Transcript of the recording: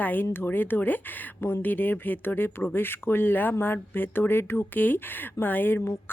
Line ধরে ধরে মন্দিরের ভেতরে প্রবেশ করলাম। আর ভেতরে ঢুকেই মায়ের মুখ।